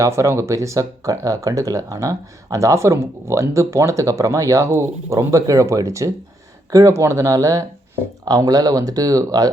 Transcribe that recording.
ஆஃபரை அவங்க பெருசாக கண்டுக்கல. ஆனால் அந்த ஆஃபர் வந்து போனதுக்கு அப்புறமா யாஹூ ரொம்ப கீழே போயிடுச்சு. கீழே போனதுனால அவங்களால வந்துட்டு.